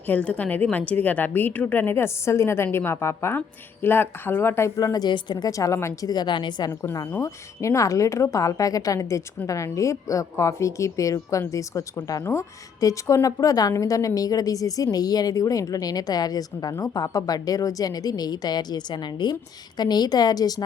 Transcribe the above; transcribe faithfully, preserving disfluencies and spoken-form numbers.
హెల్త్కి అనేది మంచిది కదా. బీట్రూట్ అనేది అస్సలు తినదండి మా పాప. ఇలా హల్వా టైప్లోనే చేస్తే కనుక చాలా మంచిది కదా అనేసి అనుకున్నాను. నేను అర లీటరు పాల ప్యాకెట్ అనేది తెచ్చుకుంటానండి. కాఫీకి పెరుగు అని తీసుకొచ్చుకుంటాను. తెచ్చుకున్నప్పుడు దాని మీద ఉన్న మీగడ తీసేసి నెయ్యి అనేది కూడా ఇంట్లో నేనే తయారు చేసుకుంటాను. పాప బర్త్డే రోజే అనేది నెయ్యి తయారు చేశానండి. కానీ నెయ్యి తయారు చేసిన.